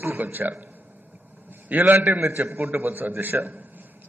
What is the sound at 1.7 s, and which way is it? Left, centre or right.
A man's voice, right.